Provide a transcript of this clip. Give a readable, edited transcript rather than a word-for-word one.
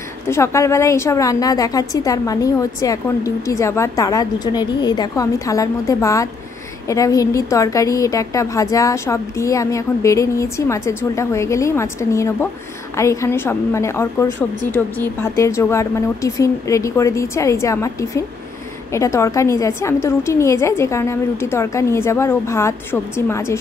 তো সকালবেলায় এইসব রান্না দেখাচ্ছি, তার মানেই হচ্ছে এখন ডিউটি যাবার তাড়া দুজনেরই। এই দেখো আমি থালার মধ্যে ভাত, এটা ভেন্ডির তরকারি, এটা একটা ভাজা, সব দিয়ে আমি এখন বেড়ে নিয়েছি। মাছের ঝোলটা হয়ে গেলেই মাছটা নিয়ে নেবো। আর এখানে সব মানে অর্কর সবজি টবজি ভাতের জোগাড়, মানে ও টিফিন রেডি করে দিয়েছে। আর এই যে আমার টিফিন, এটা তরকা নিয়ে যাচ্ছে। আমি তো রুটি নিয়ে যাই, যে কারণে আমি রুটি তরকা নিয়ে যাবো, আর ও ভাত সবজি মাছ।